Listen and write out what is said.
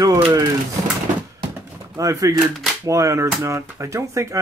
Toys. I figured, why on earth not? I don't think I